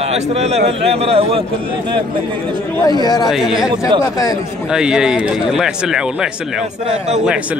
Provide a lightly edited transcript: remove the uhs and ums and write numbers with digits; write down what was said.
10000 العام راه واكل الماكلة كاينه. اي، الله يحسن العون، الله يحسن العون، الله يحسن.